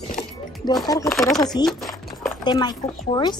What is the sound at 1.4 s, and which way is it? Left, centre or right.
Speech, centre.